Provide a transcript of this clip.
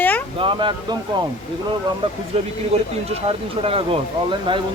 দাম একদম কম। এগুলো আমরা খুচরো বিক্রি করি 300 350 টাকা গজ। অনলাইন ভাই।